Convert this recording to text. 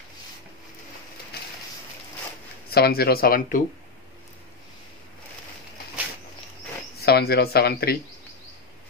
7072, 7073.